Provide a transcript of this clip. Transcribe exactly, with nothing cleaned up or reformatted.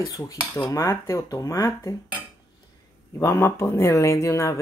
Su jitomate o tomate. Y vamos a ponerle de una vez.